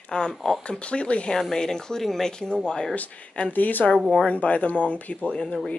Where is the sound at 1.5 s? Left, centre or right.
Centre.